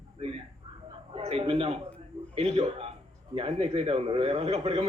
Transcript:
Excitement ആണോ? എനിക്കോ? ഞാൻ എക്സൈറ്റ് ആവുന്നു. വേറെ കപ്പെടുക്കാൻ.